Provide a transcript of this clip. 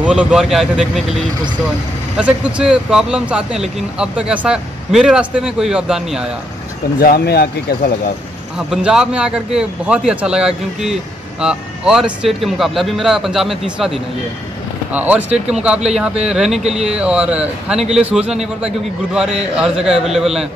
वो लोग दौड़ के आए थे देखने के लिए कुछ तो ऐसे कुछ प्रॉब्लम्स आते हैं, लेकिन अब तक ऐसा मेरे रास्ते में कोई व्यवधान नहीं आया। पंजाब में आके कैसा लगा? हाँ, पंजाब में आकर के बहुत ही अच्छा लगा, क्योंकि और स्टेट के मुकाबले अभी मेरा पंजाब में तीसरा दिन है ये, और स्टेट के मुकाबले यहाँ पे रहने के लिए और खाने के लिए सोचना नहीं पड़ता, क्योंकि गुरुद्वारे हर जगह अवेलेबल हैं।